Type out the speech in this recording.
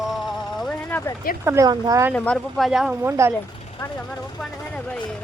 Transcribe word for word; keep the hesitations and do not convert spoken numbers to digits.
હવે હે ને આપણે ટ્રેક્ટર લેવાનું થાય અને મારા પપ્પા જાવ મોંડા લે, કારણ કે મારા પપ્પાને હે ને ભાઈ.